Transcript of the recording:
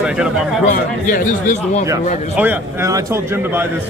I hit up Armor Right. Yeah, this is the one for the record. Oh yeah, and I told Jim to buy this.